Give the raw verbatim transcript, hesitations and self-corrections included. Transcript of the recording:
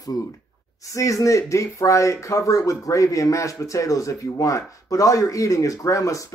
Food. Season it, deep fry it, cover it with gravy and mashed potatoes if you want, but all you're eating is grandma's